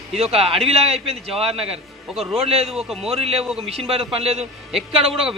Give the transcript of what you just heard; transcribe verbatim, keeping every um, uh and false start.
ఇది ఒక అడవిలాగా అయిపోయింది జవహర్ నగర్. ఒక రోడ్ లేదు, ఒక మోరీ లేవు, ఒక మిషన్ బయట పని లేదు, ఎక్కడ కూడా ఒక.